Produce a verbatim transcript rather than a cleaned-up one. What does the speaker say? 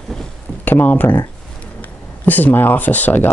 Come on, printer. This is my office, so I got